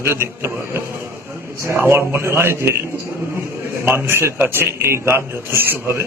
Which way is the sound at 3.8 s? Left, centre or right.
Right.